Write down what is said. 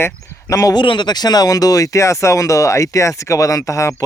ನಮ್ಮ ಊರು ಅಂದ ತಕ್ಷಣ ಒಂದು ಇತಿಹಾಸ, ಒಂದು ಐತಿಹಾಸಿಕವಾದಂತಹ.